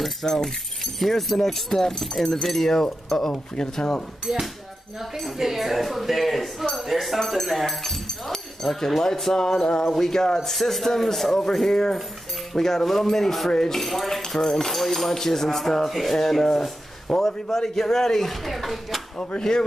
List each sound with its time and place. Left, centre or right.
0.0 s speech: centre
2.0 s speech: centre
4.3 s speech: right
5.4 s speech: centre
13.7 s speech: centre
14.2 s speech: centre
18.3 s speech: centre
19.1 s speech: left